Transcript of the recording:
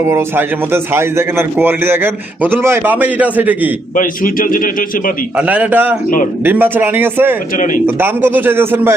বড় সাইজের মধ্যে, সাইজ দেখেন আর কোয়ালিটি দেখেন। বদুল ভাই, বামে যেটা আছে এটা কি? ভাই, সুইটাল যেটা, এটা হচ্ছে বাদি। আর নাইরাটা? নর। ডিম বাচ্চা রানিং আছে? বাচ্চা running। তো দাম কত চাইতেছেন ভাই?